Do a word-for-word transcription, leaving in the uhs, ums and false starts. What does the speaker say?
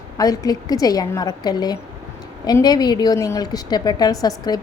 അതിൽ ക്ലിക്ക് ചെയ്യാൻ മറക്കല്ലേ. എന്റെ വീഡിയോ നിങ്ങൾക്ക് ഇഷ്ടപ്പെട്ടാൽ സബ്സ്ക്രൈബ്.